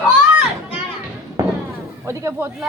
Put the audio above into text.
ওদিকে ভোতলা।